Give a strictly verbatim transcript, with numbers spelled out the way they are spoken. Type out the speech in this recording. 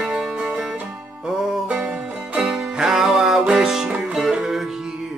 Oh, how I wish you were here.